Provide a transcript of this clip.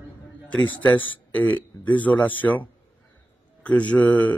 Tristesse et désolation que je